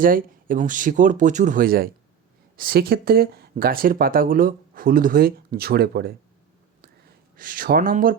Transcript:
যায় এবং শিকড় প্রচুর হয়ে যায়, সেক্ষেত্রে গাছের পাতাগুলো হলুদ হয়ে ঝরে পড়ে। 6 নম্বর।